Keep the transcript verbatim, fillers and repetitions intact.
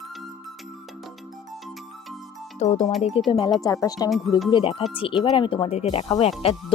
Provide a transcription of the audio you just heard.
তো তোমাদেরকে তো মেলার চারপাশটা আমি ঘুরে ঘুরে দেখাচ্ছি, এবার আমি তোমাদেরকে দেখাবো একটা।